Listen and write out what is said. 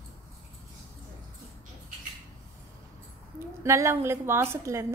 நல்லா உங்களுக்கு வாசத்துலேருந்து.